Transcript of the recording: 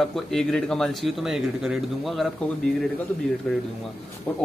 आपको A grade का माल चाहिए तो मैं ए ग्रेड का रेट दूंगा, अगर आप कहोगे बी ग्रेड का तो बी ग्रेड का रेट दूंगा। और।